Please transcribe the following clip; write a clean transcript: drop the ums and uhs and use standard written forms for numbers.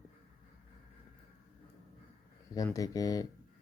এখান থেকে।